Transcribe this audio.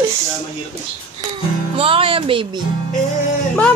Mukha kaya baby.